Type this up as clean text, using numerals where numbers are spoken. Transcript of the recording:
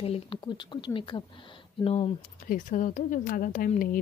लेकिन कुछ कुछ makeup fixer होते हैं जो ज़्यादा टाइम नहीं।